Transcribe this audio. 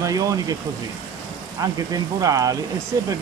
Ioniche e così, anche temporali, e sempre.